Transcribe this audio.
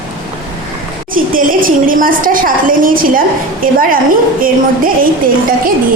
তেলে চিংড়ি মাছটা সাঁতলে নিয়েছিলাম, এবার আমি এর মধ্যে এই তেলটাকে দিয়ে।